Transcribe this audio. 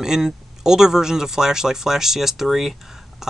In older versions of Flash, like Flash CS3,